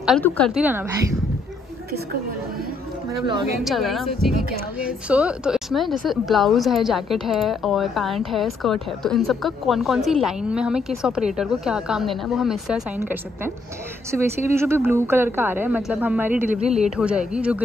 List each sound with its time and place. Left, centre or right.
0.0 s a woman's voice: centre
3.6 s a woman's voice: centre
16.6 s speech: right
16.9 s a woman's voice: centre